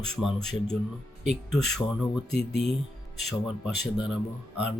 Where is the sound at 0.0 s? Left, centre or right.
Centre.